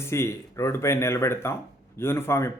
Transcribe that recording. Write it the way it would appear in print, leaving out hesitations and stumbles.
రోడ్డుపై నిలబెడతాం. యూనిఫామ్.